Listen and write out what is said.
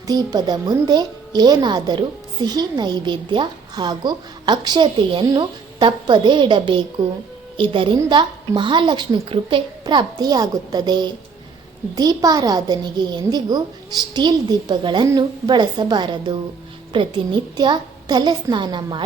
ದೀಪದ ಮುಂದೆ ಏನಾದರೂ ಸಿಹಿ ನೈವೇದ್ಯ ಹಾಗೂ ಅಕ್ಷತೆಯನ್ನು ತಪ್ಪದೇ ಇಡಬೇಕು. ಇದರಿಂದ ಮಹಾಲಕ್ಷ್ಮಿ ಕೃಪೆ ಪ್ರಾಪ್ತಿಯಾಗುತ್ತದೆ. ದೀಪಾರಾಧನೆಗೆ ಎಂದಿಗೂ ಸ್ಟೀಲ್ ದೀಪಗಳನ್ನು ಬಳಸಬಾರದು. ಪ್ರತಿನಿತ್ಯ ತಲೆ ಸ್ನಾನ ಮಾಡಿ.